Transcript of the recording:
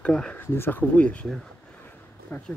Nie zachowuje się tak jak